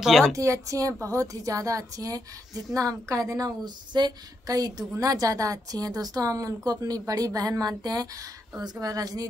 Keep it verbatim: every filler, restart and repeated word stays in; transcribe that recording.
बहुत ही अच्छी हैं, बहुत ही ज़्यादा अच्छी हैं। जितना हम कह देना उससे कई दुगना ज़्यादा अच्छी हैं। दोस्तों हम उनको अपनी बड़ी बहन मानते हैं। उसके बाद रजनी।